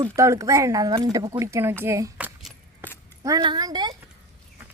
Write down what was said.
അവൾക്ക് വേണ്ടെന്ന് പറഞ്ഞിട്ട് ഇപ്പൊ കുടിക്കണോക്കിയേ. വേണ്ട.